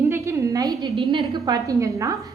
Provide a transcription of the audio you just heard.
இன்றைக்கு நைட்டு டின்னருக்கு பார்த்தீங்கன்னா